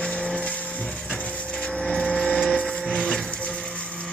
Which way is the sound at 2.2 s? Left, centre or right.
Centre.